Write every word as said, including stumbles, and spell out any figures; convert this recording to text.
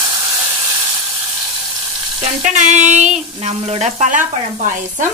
நம்மளோட பலாப்பழம் பாயசம்.